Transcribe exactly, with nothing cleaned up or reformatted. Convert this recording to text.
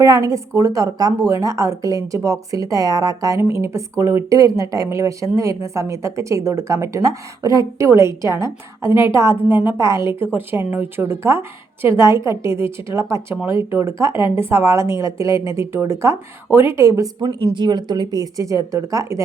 ഇപ്പോഴാണെങ്കിൽ സ്കൂൾ തുറക്കാൻ പോവുകയാണ്. അവർക്ക് ലഞ്ച് ബോക്സിൽ തയ്യാറാക്കാനും ഇനിയിപ്പോൾ സ്കൂൾ വിട്ട് വരുന്ന ടൈമിൽ വിശന്ന് വരുന്ന സമയത്തൊക്കെ ചെയ്ത് കൊടുക്കാൻ പറ്റുന്ന ഒരു അടിപൊളി ഐറ്റമാണ്. അതിനായിട്ട് ആദ്യം തന്നെ പാനിലേക്ക് കുറച്ച് എണ്ണ ഒഴിച്ച് കൊടുക്കുക. ചെറുതായി കട്ട് ചെയ്ത് വെച്ചിട്ടുള്ള പച്ചമുളക് ഇട്ട് കൊടുക്കുക. രണ്ട് സവാള നീളത്തിൽ അരിഞ്ഞത് ഇട്ട് കൊടുക്കുക. ഒരു ടേബിൾ സ്പൂൺ ഇഞ്ചി വെളുത്തുള്ളി പേസ്റ്റ് ചേർത്ത് കൊടുക്കുക. ഇത്.